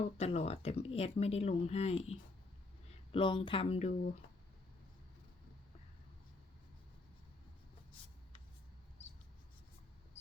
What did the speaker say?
ตลอดแต่แอดไม่ได้ลงให้ ลองทำดู